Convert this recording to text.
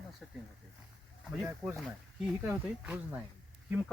Setting होते. म्हणजे काय कोज नाही. ही काय होतंय? कोज नाही. ही.